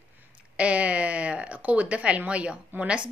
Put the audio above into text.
قوة دفع المية مناسبة.